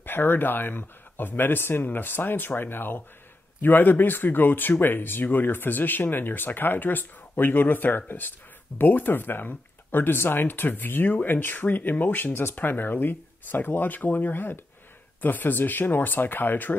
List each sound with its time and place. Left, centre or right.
0.0 s speech: left